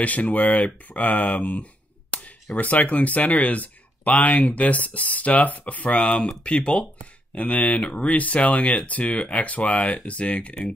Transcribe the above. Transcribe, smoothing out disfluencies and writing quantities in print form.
Where a recycling center is buying this stuff from people and then reselling it to XY Zinc.